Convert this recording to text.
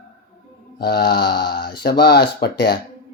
हा, शबाश पट्ट्या.